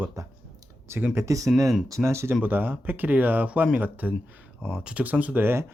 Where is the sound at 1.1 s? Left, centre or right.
Right.